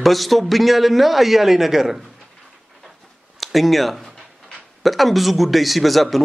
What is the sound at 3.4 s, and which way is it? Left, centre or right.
A man's voice, centre.